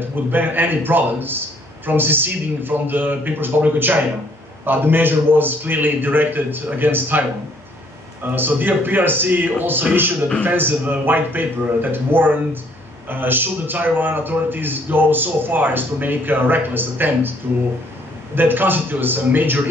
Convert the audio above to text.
Would ban any province from seceding from the People's Republic of China. But the measure was clearly directed against Taiwan. So the DPRC also issued a defensive white paper that warned should the Taiwan authorities go so far as to make a reckless attempt that constitutes a major